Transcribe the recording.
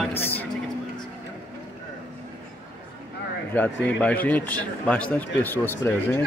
Já tem bastante pessoas presentes.